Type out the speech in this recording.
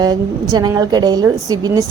ജനങ്ങൾക്കിടയിൽ സിബിന്.